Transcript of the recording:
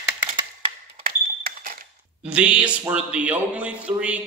These were the only three